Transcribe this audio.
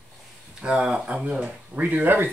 I'm going to redo everything.